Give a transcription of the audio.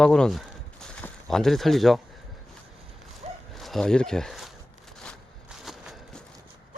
하고는 완전히 틀리죠. 아, 이렇게.